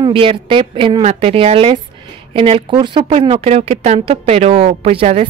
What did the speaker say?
Invierte en materiales. En el curso pues no creo que tanto, pero pues ya.